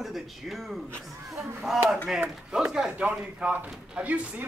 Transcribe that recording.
To the Jews. Fuck, man. Those guys don't need coffee. Have you seen